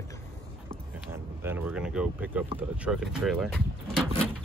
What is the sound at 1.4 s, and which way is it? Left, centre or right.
Speech, centre.